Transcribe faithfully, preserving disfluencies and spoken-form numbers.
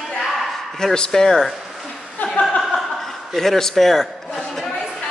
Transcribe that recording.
It hit her spare. It hit her spare.